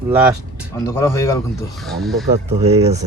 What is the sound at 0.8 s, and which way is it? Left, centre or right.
Speech, centre.